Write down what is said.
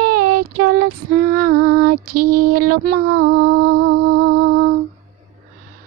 ជលសាជាលំអ។